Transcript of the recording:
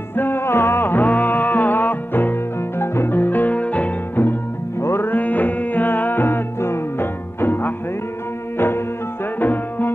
حرية أحي.